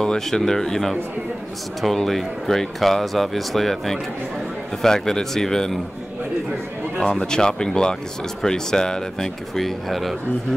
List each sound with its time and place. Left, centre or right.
0.0 s speech: centre
7.0 s speech: centre
9.6 s speech: centre